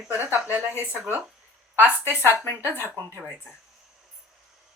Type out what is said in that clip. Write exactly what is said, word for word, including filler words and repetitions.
परत आपल्याला हे सगळं पाच ते सात मिनिटं झाकून ठेवायचं आहे.